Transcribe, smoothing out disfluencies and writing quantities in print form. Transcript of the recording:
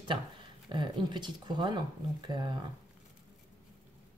Une petite couronne, donc.